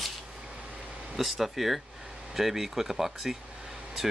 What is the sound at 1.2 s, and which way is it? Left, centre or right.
Speech, centre.